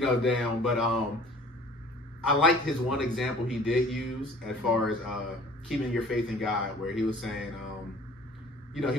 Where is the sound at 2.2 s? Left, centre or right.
Centre.